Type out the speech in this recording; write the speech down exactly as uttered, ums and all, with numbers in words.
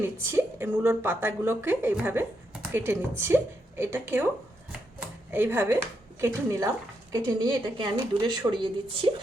নিচ্ছি। এই মূলোর পাতাগুলোকে এইভাবে কেটে নিচ্ছি। এটাকেও এইভাবে কেটে নিলাম। কেটে নিয়ে এটাকে আমি দূরে সরিয়ে দিচ্ছি।